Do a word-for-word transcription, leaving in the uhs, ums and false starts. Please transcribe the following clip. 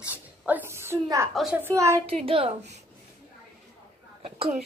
O să, o să fiu alături de... Cum?